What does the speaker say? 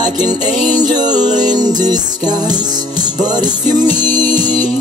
Like an angel in disguise. But if you meet